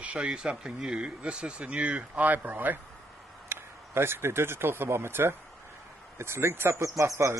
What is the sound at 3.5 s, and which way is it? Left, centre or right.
Speech, right.